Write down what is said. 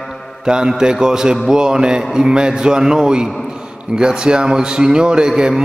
Tante cose buone in mezzo a noi. Ringraziamo il Signore che è